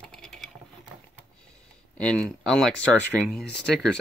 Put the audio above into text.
And unlike Starscream, his sticker's